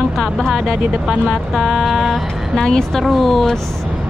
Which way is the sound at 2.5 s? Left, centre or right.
Centre.